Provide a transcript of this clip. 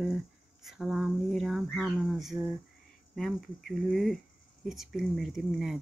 Salamlayıram hamınızı. Mən bu gülü heç bilmirdim nədir.